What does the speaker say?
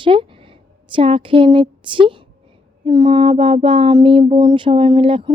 চা খেয়ে নিচ্ছি। মা, বাবা, আমি, বোন সবাই মিলে এখন।